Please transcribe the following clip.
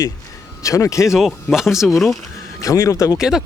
저는 계속 마음속으로 경이롭다고 깨닫고.